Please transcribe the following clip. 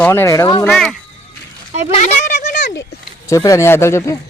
బాగున్నాయి. ఎడ కొనుక్కున్నారా? చెప్పిరా నీ అద్దలు చెప్పి.